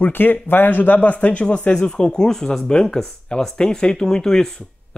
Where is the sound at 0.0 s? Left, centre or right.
Left.